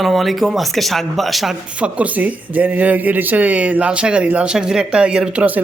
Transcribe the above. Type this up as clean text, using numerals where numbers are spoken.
আসসালামু আলাইকুম। আজকে শাক ফাঁক করছি, যে এটা হচ্ছে লাল শাক। আর এই লাল শাক যেটা একটা ইয়ের ভিতরে আছে।